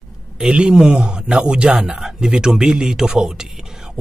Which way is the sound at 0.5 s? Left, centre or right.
Right.